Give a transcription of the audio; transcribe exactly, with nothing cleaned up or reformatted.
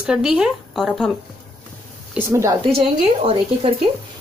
कर दी है और अब हम इसमें डालते जाएंगे और एक एक करके।